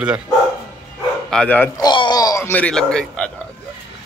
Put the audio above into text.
इधर आजा, ओ मेरी लग गई, आजा आजा।